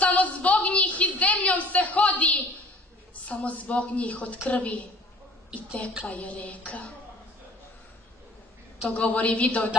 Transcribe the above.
Samo zbog njih i zemljom se hodi, samo zbog njih od krvi i tekla je reka. To govori Vidovdan.